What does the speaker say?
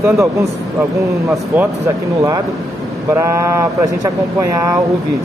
Algumas fotos aqui no lado para a gente acompanhar o vídeo.